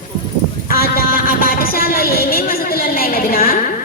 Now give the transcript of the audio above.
ఆ పాఠశాలలో ఏమేమి వసతులు ఉన్నాయి వదినా?